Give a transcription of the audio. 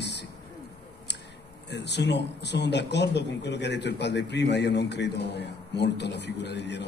Sono d'accordo con quello che ha detto il padre prima, io non credo molto alla figura degli eroi.